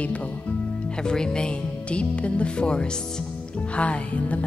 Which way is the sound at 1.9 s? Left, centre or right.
Left.